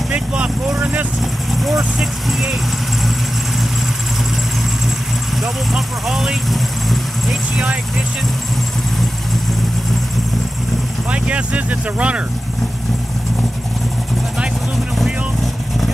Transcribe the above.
Big block motor in this, 468. Double pumper Holley, HEI ignition. My guess is it's a runner. Got nice aluminum wheels.